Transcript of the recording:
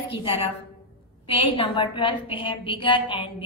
की तरफ। Page number 12 पे है बिगर एंड।